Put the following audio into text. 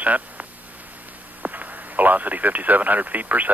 Velocity 5,700 feet per second.